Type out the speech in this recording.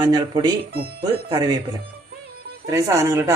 മഞ്ഞൾപ്പൊടി, ഉപ്പ്, കറിവേപ്പില, ഇത്രയും സാധനങ്ങളിട്ട്.